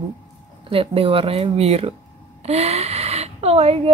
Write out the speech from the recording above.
Lihat deh warnanya biru. Oh my God.